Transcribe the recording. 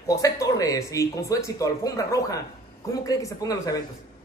José Torres y con su éxito Alfombra Roja, ¿cómo creen que se pongan los eventos?